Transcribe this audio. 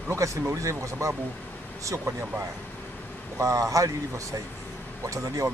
Lucas, nimeuliza hivyo kwa sababu sio kwa nia mbaya. Kwa hali ilivyo sasa hivi Watanzania.